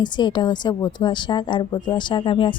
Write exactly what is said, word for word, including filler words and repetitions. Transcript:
এটা হচ্ছে বথুয়া শাক। আর বথুয়া শাক আমি।